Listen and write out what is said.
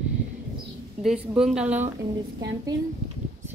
This bungalow in this camping.